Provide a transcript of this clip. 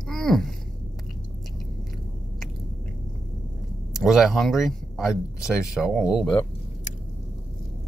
Was I hungry? I'd say so, a little bit.